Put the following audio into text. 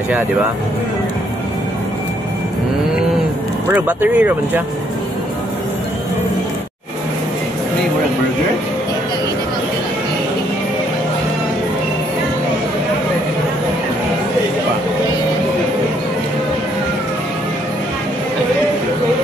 Siya, di ba? Murag battery ra man siya. May murag burger. Pa.